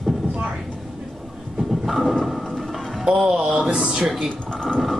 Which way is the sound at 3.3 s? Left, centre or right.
Right.